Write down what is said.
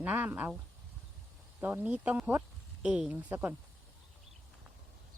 น้ำเอา ตอนนี้ต้องหดเองซะก่อน